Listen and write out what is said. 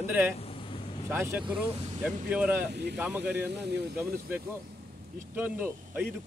ಅಂದರೆ ಶಾಸಕರು, MP ಅವರ ಈ ಕಾಮಗಾರಿಯನ್ನು ನೀವು ಗಮನಿಸಬೇಕು. ಇಷ್ಟೊಂದು 5.